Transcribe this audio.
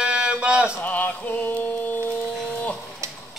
Más. Ajo.